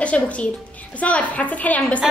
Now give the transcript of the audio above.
اشربه كثير، بس ما بعرف حسيت حالي عم بس.